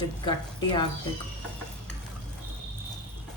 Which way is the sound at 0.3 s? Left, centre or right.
Centre.